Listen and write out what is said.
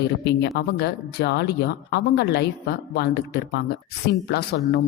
இருப்பீங்க. அவங்க ஜாலியாக அவங்க லைஃப்பை வாழ்ந்துக்கிட்டு இருப்பாங்க. சிம்பிளாக சொல்லணும்.